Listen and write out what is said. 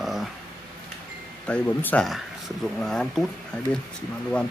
Tay bấm xả sử dụng là Antus hai bên, Shimano.